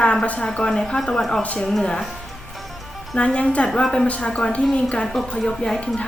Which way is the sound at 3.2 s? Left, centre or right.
Left.